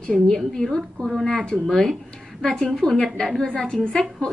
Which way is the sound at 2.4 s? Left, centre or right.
Centre.